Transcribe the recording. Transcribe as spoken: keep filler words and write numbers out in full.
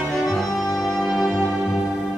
(no speech)